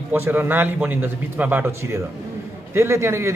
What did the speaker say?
पसेर नाली बनिँदछ बिचमा बाटो चिरेर। त्यसले त्यहाँनिर।